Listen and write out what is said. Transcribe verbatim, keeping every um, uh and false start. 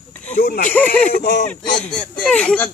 ជូនមកកែវបង ទៀតទៀតទៀត។